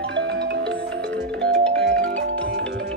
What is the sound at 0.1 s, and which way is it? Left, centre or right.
Music, right.